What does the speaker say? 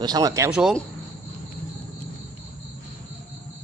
Rồi xong là kéo xuống.